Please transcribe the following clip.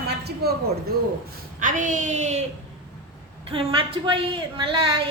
మర్చిపోకూడదు. అవి మర్చిపోయి మళ్ళా.